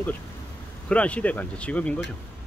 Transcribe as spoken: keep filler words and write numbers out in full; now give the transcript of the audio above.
거죠. 그러한 시대가 이제 지금인 거죠.